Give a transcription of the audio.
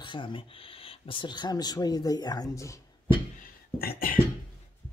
الرخامة، بس الرخامة شوي ضيقة عندي.